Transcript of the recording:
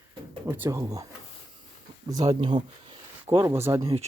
Оцього заднього короба, задньої.